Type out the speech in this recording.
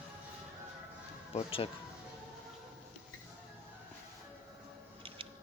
Boczek.